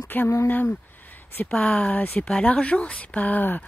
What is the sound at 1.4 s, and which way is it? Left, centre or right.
Speech, centre.